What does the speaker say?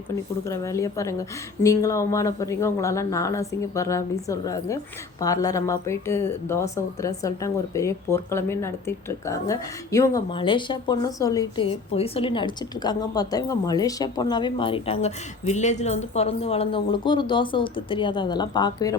பண்ணி கொடுக்குற வேலையை பாருங்கள். நீங்களும் அவமானப்படுறீங்க, உங்களால் நானும் அசிங்கப்படுறேன் அப்படின்னு சொல்கிறாங்க. பார்லர் அம்மா போயிட்டு தோசை ஊற்றுறேன்னு சொல்லிட்டு அங்கே ஒரு பெரிய போர்க்களமே நடத்திட்டு இருக்காங்க. இவங்க மலேசியா பொண்ணு சொல்லிட்டு பொய் சொல்லி நடிச்சிட்டு இருக்காங்கன்னு பார்த்தா இவங்க மலேசியா பொண்ணாவே மாறிட்டாங்க. வில்லேஜில் வந்து பிறந்து வளர்ந்தவங்களுக்கும் ஒரு தோசை ஊற்ற தெரியாது. அதெல்லாம் பார்க்கவே.